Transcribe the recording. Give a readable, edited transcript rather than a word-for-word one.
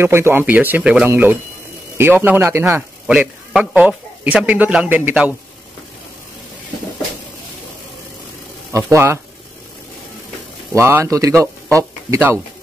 0.2 amperes, siyempre walang load. I-off na ho natin ha. Ulit. Pag off, isang pindot lang, then bitaw. Off ko ha. 1, 2, 3, go. Off, bitaw.